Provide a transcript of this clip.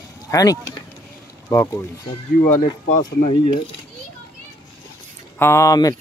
है नहीं? वाह कोई सब्जी वाले के पास नहीं है। हाँ, मैं।